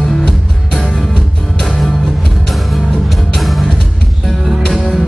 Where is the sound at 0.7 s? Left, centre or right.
Centre.